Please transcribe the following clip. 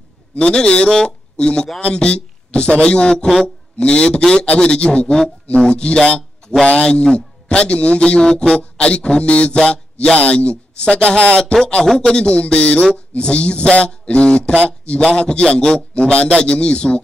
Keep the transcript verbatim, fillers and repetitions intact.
None rero uyu mugambi dusaba yuko mwebwe abenegihugu mugira wanyu, kandi mwumve yuko ari ku neza yanyu, sagahato ahubwo n'intumbero nziza leta ibaha kugira ngo mubandanye mwisuga.